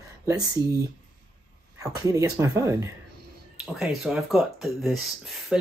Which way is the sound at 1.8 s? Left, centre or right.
Centre.